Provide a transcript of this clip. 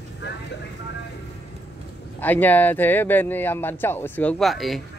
Anh thế bên em bán chậu sướng vậy.